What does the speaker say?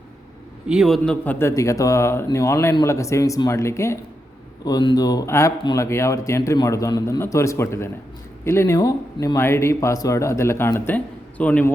ಈ ಒಂದು ಪದ್ಧತಿಗೆ ಅಥವಾ ನೀವು ಆನ್ಲೈನ್ ಮೂಲಕ ಸೇವಿಂಗ್ಸ್ ಮಾಡಲಿಕ್ಕೆ ಒಂದು ಆ್ಯಪ್ ಮೂಲಕ ಯಾವ ರೀತಿ ಎಂಟ್ರಿ ಮಾಡೋದು ಅನ್ನೋದನ್ನು ತೋರಿಸಿಕೊಟ್ಟಿದ್ದೇನೆ. ಇಲ್ಲಿ ನೀವು ನಿಮ್ಮ ID, password ಅದೆಲ್ಲ ಕಾಣುತ್ತೆ. ಸೊ ನೀವು.